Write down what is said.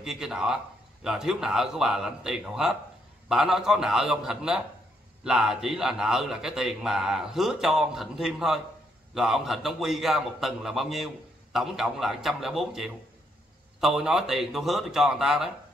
Kia kia nọ, rồi thiếu nợ của bà lãnh tiền đâu hết. Bà nói có nợ ông Thịnh á là chỉ là nợ là cái tiền mà hứa cho ông Thịnh thêm thôi. Rồi ông Thịnh nó quy ra một tuần là bao nhiêu, tổng cộng là 104 triệu. Tôi nói tiền tôi hứa tôi cho người ta đó.